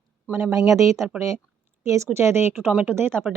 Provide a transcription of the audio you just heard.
মানে ভাঙা দেই, তারপরে পেঁয়াজ কুচাই দেই, একটু টমেটো দেই, তারপর।